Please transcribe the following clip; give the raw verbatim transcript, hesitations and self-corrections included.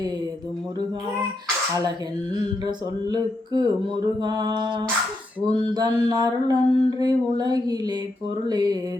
முருகா, அழகென்ற சொல்லுக்கு முருகா, உந்தன் அருளன்றி உலகிலே பொருளேது.